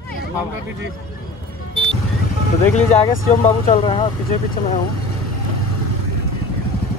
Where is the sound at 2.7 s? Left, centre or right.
Left.